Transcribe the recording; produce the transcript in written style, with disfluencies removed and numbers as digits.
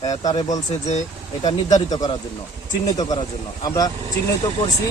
তারে বলছে যে এটা নির্ধারিত করার জন্য, চিহ্নিত করার জন্য। আমরা চিহ্নিত করছি।